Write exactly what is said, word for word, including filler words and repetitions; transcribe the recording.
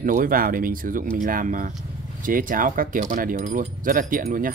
Nối vào để mình sử dụng, mình làm chế cháo các kiểu con này đều được luôn, rất là tiện luôn nhá.